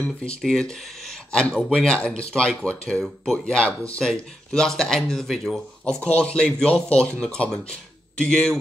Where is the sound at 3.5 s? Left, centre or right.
Centre.